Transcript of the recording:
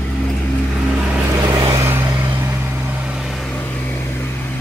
(no speech)